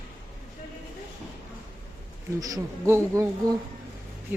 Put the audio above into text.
Ну що, go, go, go.